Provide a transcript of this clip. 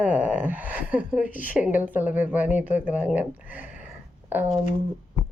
விஷயங்கள் சில பேர் பண்ணிகிட்ருக்குறாங்க.